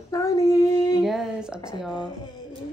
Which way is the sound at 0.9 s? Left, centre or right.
Centre.